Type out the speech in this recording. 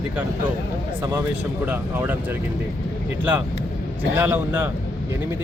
అధికారులతో సమావేశం కూడా అవడం జరిగింది. ఇట్లా జిల్లాలో ఉన్న 8